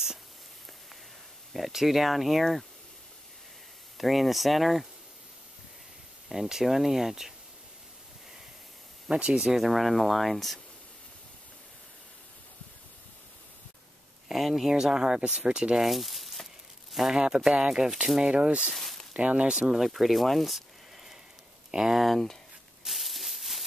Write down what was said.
Got two down here, three in the center, and two on the edge. Much easier than running the lines. And here's our harvest for today. I have a bag of tomatoes down there, some really pretty ones. And